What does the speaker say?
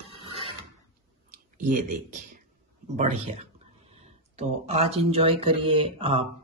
ये देखिए, बढ़िया। तो आज एंजॉय करिए आप।